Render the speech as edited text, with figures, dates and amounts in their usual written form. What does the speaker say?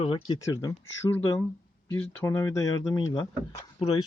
Getirdim. Şuradan bir tornavida yardımıyla burayı.